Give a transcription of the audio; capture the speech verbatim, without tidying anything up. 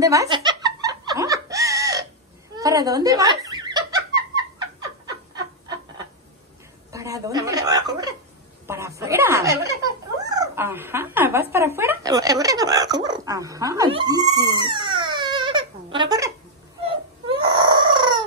Vas? ¿Ah? ¿Para dónde vas? ¿Para dónde? Para afuera. Ajá, ¿vas para afuera? Ajá, sí.